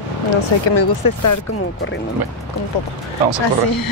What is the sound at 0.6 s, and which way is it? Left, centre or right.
Speech, left.